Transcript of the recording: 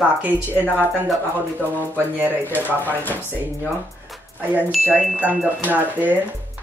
Package. Eh, nakatanggap ako dito mga kumpanyero. Ito ipapakita ko sa inyo. Ayan siya, yung tanggap natin.